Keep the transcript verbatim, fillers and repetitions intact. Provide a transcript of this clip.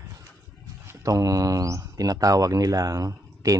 Itong tinatawag nilang